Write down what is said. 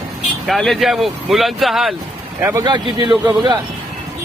शाळेच्या मुलांचा हाल. या बघा, किती लोक बघा.